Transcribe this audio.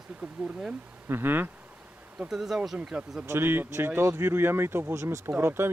Tylko w górnym, to wtedy założymy kraty za 2 tygodnie. Czyli to odwirujemy i to włożymy z powrotem.